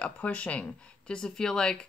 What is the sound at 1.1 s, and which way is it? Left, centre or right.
Speech, centre.